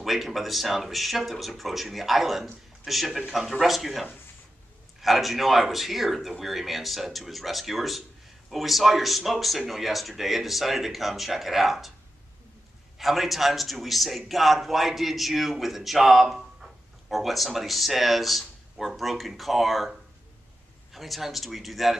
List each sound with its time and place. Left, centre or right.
0.0 s a man's voice: centre
12.9 s a man's voice: centre